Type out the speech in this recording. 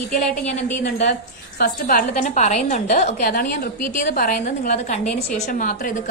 Detail ആയിട്ട് ഞാൻ എന്ത് ചെയ്യുന്നുണ്ട്, ഫസ്റ്റ് പാർട്ടിൽ തന്നെ പറയുന്നുണ്ട്. ഓക്കെ, അതാണ് ഞാൻ റിപ്പീറ്റ് ചെയ്ത് പറയുന്നത്. നിങ്ങളത് കണ്ടതിന് ശേഷം മാത്രം ഇത്.